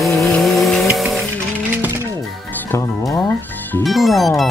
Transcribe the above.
来たのはヒーローだ。